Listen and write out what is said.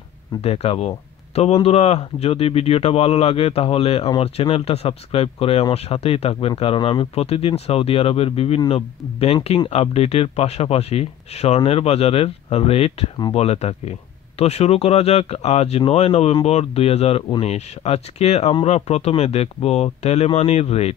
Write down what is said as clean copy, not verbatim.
দেখাবো। তো বন্ধুরা, যদি ভিডিওটা ভালো লাগে তাহলে আমার চ্যানেলটা সাবস্ক্রাইব করে আমার সাথেই থাকবেন, কারণ আমি প্রতিদিন সৌদি আরবের বিভিন্ন ব্যাংকিং আপডেটের পাশাপাশি স্বর্ণের বাজারের রেট বলে থাকি। তো শুরু করা যাক। আজ 9 নভেম্বর 2019। আজকে আমরা প্রথমে দেখব তেলেমানির রেট।